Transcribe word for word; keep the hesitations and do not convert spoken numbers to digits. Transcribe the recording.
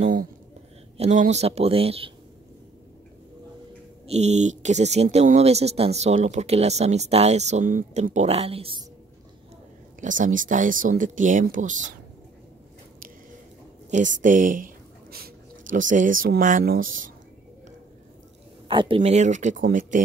No, ya no vamos a poder. Y que se siente uno a veces tan solo porque las amistades son temporales. Las amistades son de tiempos. Este, los seres humanos, al primer error que cometemos,